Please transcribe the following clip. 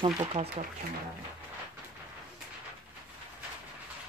Vam pokazati kako ćemo raditi.